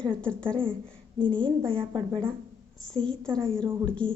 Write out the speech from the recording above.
ಹೇಳ್ತಿರ್ತಾರೆ, ನೀನೇನು ಭಯ ಪಡಬೇಡ, ಸಿಹಿ ಥರ ಇರೋ ಹುಡುಗಿ.